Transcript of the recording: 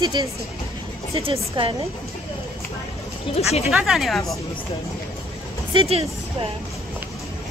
City square नै। के को सिटी? कहाँ जाने हो अब? City square.